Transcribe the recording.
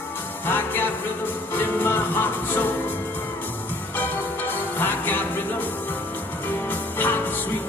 I got rhythm in my heart and soul. I got rhythm, hot, sweet.